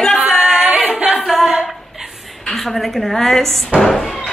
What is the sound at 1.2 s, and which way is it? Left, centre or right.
A woman's voice, centre.